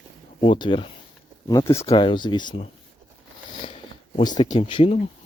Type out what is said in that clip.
Отвір. Натискаю, звісно. Ось таким чином.